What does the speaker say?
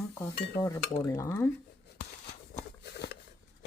Coffee powder போடலாம்.